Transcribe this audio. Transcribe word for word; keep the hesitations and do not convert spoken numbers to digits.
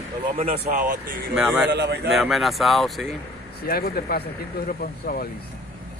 Lo ha amenazado a ti. Me ha, me ha amenazado, sí. Si algo te pasa, ¿quién te responsabiliza?